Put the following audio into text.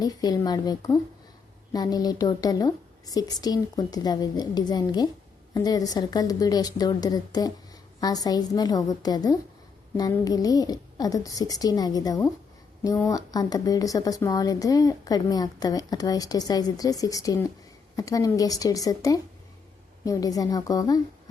Fill ಮಾಡಬೇಕು. ನಾನಿಲ್ಲಿ total 16 ಕುಂತಿದ್ದಾವೆ ಡಿಸೈನ್ಗೆ. ಅಂದರೆ ಅದು ಸರ್ಕಲ್ದು ಬೀಡು ಎಷ್ಟು ದೊಡ್ಡದಿರುತ್ತೆ ಆ ಸೈಜ್ ಮೇಲೆ ಹೋಗುತ್ತೆ ಅದು. ನನಗಿಲ್ಲಿ ಅದು 16 ಆಗಿದ್ದಾವು. ನೀವು ಅಂಥ ಬೀಡು ಸ್ವಲ್ಪ ಸ್ಮಾಲ್ ಇದ್ದರೆ ಕಡಿಮೆ ಆಗ್ತವೆ, ಅಥವಾ ಎಷ್ಟೇ ಸೈಜ್ ಇದ್ದರೆ 16, ಅಥವಾ ನಿಮ್ಗೆ ಎಷ್ಟು ಹಿಡಿಸುತ್ತೆ ನೀವು ಡಿಸೈನ್ ಹಾಕುವಾಗ.